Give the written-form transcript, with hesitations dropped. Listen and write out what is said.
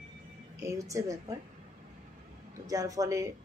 এই হচ্ছে ব্যাপার। তো যার ফলে।